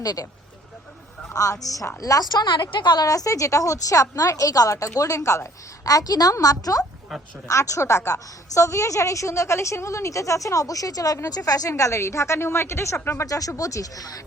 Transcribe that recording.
আচ্ছা, last on আরেকটা colour আছে, যেটা হচ্ছে আপনার এই কালারটা, গোল্ডেন কালার, একই দাম মাত্র 800 টাকা। সো ভিউয়ার, যারা এই সুন্দর কালেকশনগুলো নিতে চাচ্ছেন অবশ্যই চলে আসবেন হচ্ছে fashion gallery, Dhaka new মার্কেটের শপ নাম্বার 425।